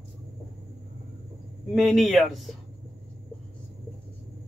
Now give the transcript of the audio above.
Many years.